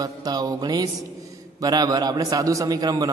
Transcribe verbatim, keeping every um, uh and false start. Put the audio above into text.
વત્તા ઓગણીસ બરાબર, આપણે સાદું સમીકરણ બનાવ.